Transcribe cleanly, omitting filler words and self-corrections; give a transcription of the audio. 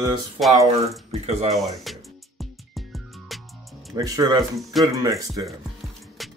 This flour because I like it. Make sure that's good and mixed in.